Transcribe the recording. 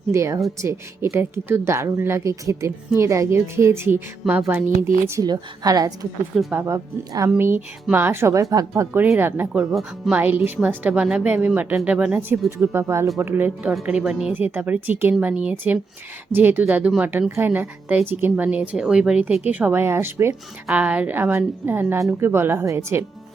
দেওয়া হচ্ছে। এটা কিন্তু দারুণ লাগে খেতে। এর আগেও খেয়েছি, মা বানিয়ে দিয়েছিল। আর আজকে পুচকুর বাবা, আমি, মা সবাই ভাগ ভাগ করে রান্না করব। মা ইলিশ মাছটা বানাবে, আমি মাটনটা বানাচ্ছি। পুচকুর পাপা আলু পটলের তরকারি বানিয়েছে, তারপরে চিকেন বানিয়েছে। যেহেতু দাদু মাটন খায় না, তাই চিকেন বানিয়েছে। ওই বাড়ি থেকে সবাই আসবে, আর আমার নানুকে বলা হয়েছে।